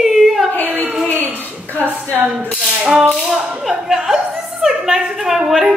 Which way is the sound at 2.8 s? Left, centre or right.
Centre.